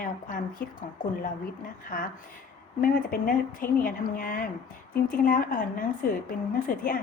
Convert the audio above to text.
วความคิดของคุณลวิทย์นะคะ ไม่ว่าจะเป็นเรื่องเทคนิคการทำงาน จริงๆแล้วหนังสือเป็นหนังสือที่อ่าน